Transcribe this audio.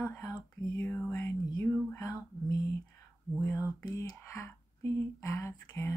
Help you and you help me. We'll be happy as can.